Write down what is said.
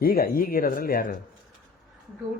ಈಗ ಇರೋದ್ರಲ್ಲಿ ಯಾರು?